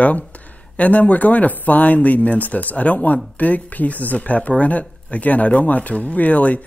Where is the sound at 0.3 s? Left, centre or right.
Left.